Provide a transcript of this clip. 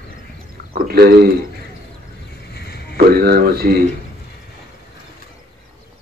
कुठल्याही परिणामाची.